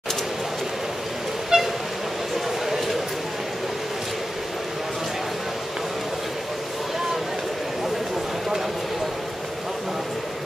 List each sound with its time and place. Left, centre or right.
1.5 s toot: right